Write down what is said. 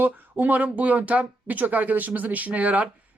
Umarım bu yöntem birçok arkadaşımızın işine yarar.